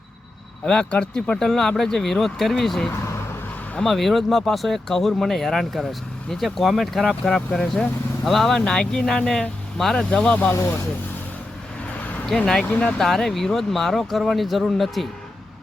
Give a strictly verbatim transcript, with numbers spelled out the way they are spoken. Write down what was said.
હવે આ કરતી પટેલનો આપણે જે વિરોધ કરવી છે, એમાં વિરોધમાં પાછો એક કહુર મને હેરાન કરે છે, નીચે કોમેન્ટ ખરાબ ખરાબ કરે છે. હવે આવા નાગીનાને મારે જવાબ આલવો છે કે નાગીના, તારે વિરોધ મારો કરવાની જરૂર નથી.